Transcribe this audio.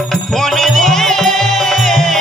போனதே.